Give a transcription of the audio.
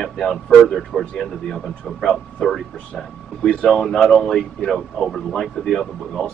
Down further towards the end of the oven to about 30%. We zone not only, over the length of the oven, but we also